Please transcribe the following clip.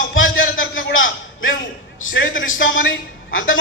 ఉపాధ్యాయుల తరఫున కూడా మేము చేయూతనిస్తామని.